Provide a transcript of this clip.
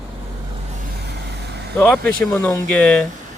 또 앞에 심어 놓은 게.